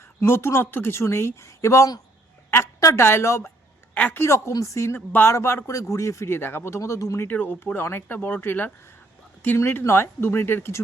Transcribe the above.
নতুনত্ব কিছু নেই এবং একটা ডায়লগ, একই রকম সিন বারবার করে ঘুরিয়ে ফিরিয়ে দেখা। প্রথমত 2 মিনিটের ওপরে অনেকটা বড় ট্রেলার, 3 মিনিট নয়, 2 মিনিটের কিছু।